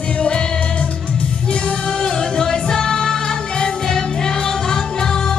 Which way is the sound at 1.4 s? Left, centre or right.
Left.